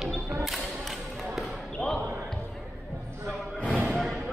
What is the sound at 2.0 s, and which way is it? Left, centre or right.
Basketball bounce, right.